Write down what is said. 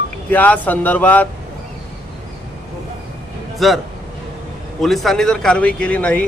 त्या संदर्भात जर पोलिसांनी जर कारवाई केली नाही.